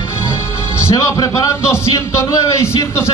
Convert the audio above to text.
Se va preparando 109 y 170.